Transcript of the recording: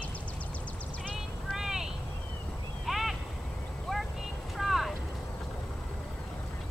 Change rein. X, working trot.